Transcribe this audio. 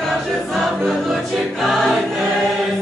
Каже, завтра дочекайтесь.